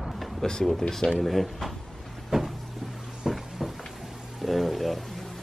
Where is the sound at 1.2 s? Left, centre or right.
Centre.